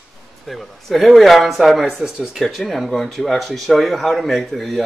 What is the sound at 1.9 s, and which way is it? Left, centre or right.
Speech, centre.